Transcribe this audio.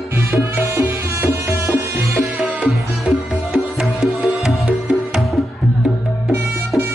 (no speech)